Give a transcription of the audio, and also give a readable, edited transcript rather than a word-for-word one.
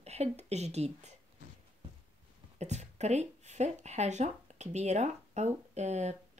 حد جديد، تفكري في حاجة كبيرة او.